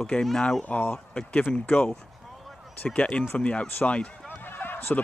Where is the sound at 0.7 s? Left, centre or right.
Left.